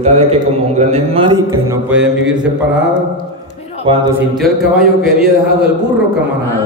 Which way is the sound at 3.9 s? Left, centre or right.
Centre.